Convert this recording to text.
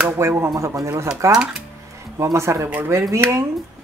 Los huevos vamos a ponerlos acá. Vamos a revolver bien.